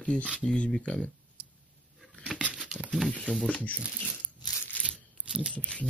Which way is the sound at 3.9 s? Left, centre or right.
Centre.